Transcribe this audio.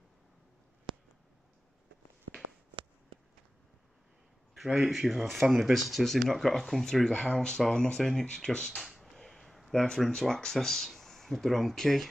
Great if you have family visitors, they've not got to come through the house or nothing, it's just there for them to access with their own key.